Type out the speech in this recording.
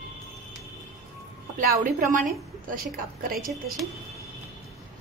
आपल्या आवडीप्रमाणे जसे काप करायचे तसे.